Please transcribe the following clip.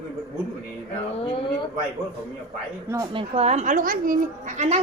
บุญนี่นะ กินนี่ไว้เพิ่นเขามีเอาไป เนาะ แม่นความ เอาลูกอันนี้ นี่ อันนั่ง